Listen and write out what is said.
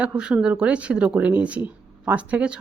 খুব সুন্দর করে ছিদ্র করে নিয়েছি। 5 থেকে 6।